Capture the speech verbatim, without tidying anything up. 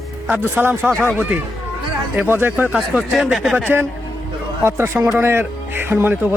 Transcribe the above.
আব্দুল সালাম সহ সভাপতি এ পর্যায়ে কাজ করছেন, দেখতে পাচ্ছেন অত্র সংগঠনের সম্মানিত।